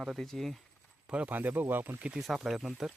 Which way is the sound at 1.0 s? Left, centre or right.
Right.